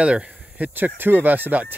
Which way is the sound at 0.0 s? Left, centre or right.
Right.